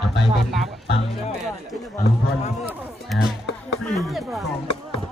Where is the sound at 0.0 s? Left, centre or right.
Centre.